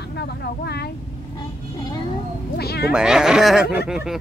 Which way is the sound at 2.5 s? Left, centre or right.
Left.